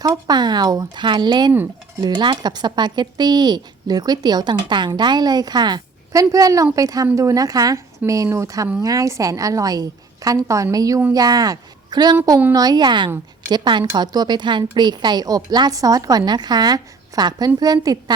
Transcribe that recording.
ข้าวเปล่า ทานเล่น หรือราดกับสปาเกตตี้ หรือก๋วยเตี๋ยวต่างๆ ได้เลยค่ะ เพื่อนๆลองไปทำดูนะคะ เมนูทำง่ายแสนอร่อย ขั้นตอนไม่ยุ่งยาก เครื่องปรุงน้อยอย่าง เจ๊ปานขอตัวไปทานปีกไก่อบราดซอสก่อนนะคะ ฝากเพื่อนๆติดตาม